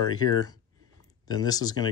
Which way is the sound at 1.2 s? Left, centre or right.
Centre.